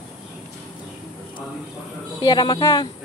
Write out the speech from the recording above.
Piyara makha.